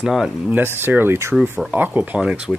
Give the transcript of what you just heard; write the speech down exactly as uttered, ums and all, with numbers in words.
Not necessarily true for aquaponics, which